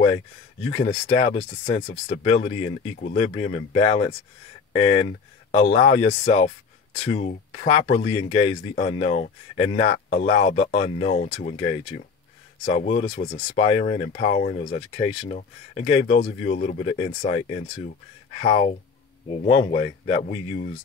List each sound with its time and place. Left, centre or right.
0.7 s speech: left
1.8 s speech: left
2.2 s speech: left